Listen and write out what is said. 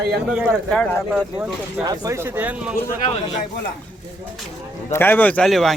पैसे दे मग. काय भाव चालेल?